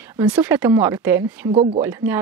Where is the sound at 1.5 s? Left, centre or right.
Right.